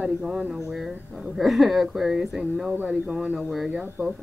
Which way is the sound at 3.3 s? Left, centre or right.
Centre.